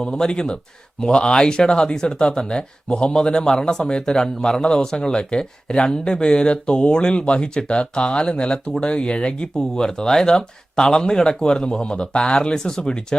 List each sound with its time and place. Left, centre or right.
0.0 s speech: centre